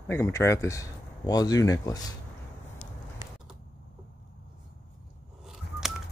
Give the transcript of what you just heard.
I think I'm gonna try out this Wazoo necklace.